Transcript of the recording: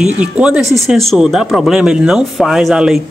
E quando esse sensor dá problema, ele não faz a leitura.